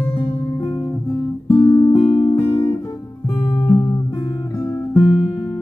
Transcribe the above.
(no speech)